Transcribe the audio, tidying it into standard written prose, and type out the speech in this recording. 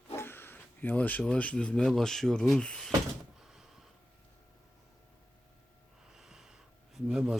Yavaş yavaş düzmeye başlıyoruz. Düzmeye.